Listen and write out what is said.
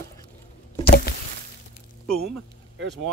Boom. There's one.